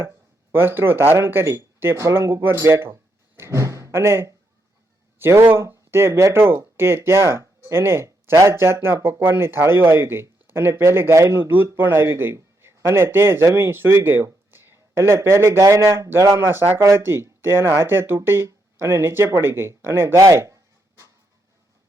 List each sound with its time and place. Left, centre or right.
0.5 s speech: right
2.6 s door: right
5.2 s speech: right
20.1 s speech: right